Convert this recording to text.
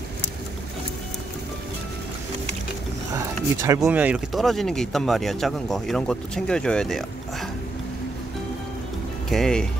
이게 잘 보면 이렇게 떨어지는 게 있단 말이야. 작은 거. 이런 것도 챙겨줘야 돼요. 오케이.